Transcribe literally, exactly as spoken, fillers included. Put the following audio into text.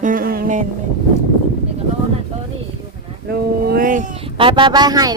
อืมอืมแม่นแม่น แต่ก็รอนั่นรอนี่อยู่หั่นนะ โดยไปไปไปให้